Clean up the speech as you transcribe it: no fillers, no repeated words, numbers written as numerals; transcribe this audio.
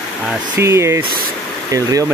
Así es el río.